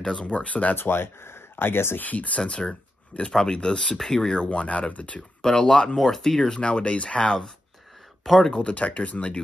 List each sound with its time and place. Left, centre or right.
0.0 s speech: left
0.7 s speech: left
2.0 s speech: left
2.6 s speech: left
5.4 s speech: centre
6.5 s speech: left; by 8.5 s centre
8.5 s speech: left